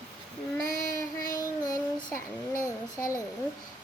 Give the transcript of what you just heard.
แม่ให้เงินฉันหนึ่งสลึง